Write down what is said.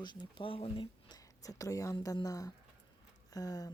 Пагони. Це троянда на